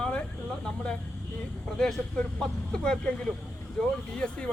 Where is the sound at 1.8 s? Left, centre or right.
Centre.